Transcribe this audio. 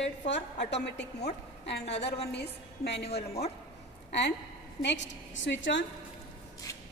For automatic mode and other one is manual mode. And next switch on.